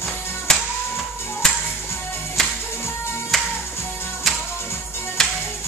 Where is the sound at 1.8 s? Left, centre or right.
Left.